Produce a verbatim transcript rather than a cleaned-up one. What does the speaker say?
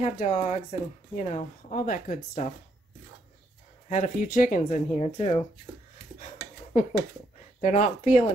Have dogs and, you know, all that good stuff. Had a few chickens in here too. They're not feeling